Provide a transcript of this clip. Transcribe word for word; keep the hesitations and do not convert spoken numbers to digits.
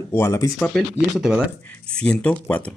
O a lápiz y papel, y eso te va a dar ciento cuatro.